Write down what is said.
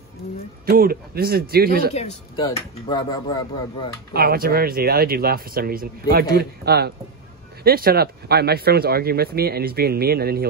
Dude, this is dude who's. No one cares. Dude, bruh, bruh, bruh, bruh, bruh. Alright, what's your emergency? The other dude left for some reason. Alright, dude, shut up. Alright, my friend was arguing with me, and he's being mean, and then he